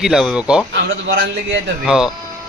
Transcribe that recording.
কি লাভ হইব ক? আমরা তো বরান লেগে যাইতাছি। হ।